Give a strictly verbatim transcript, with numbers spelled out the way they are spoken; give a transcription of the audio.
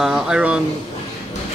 Uh, I run.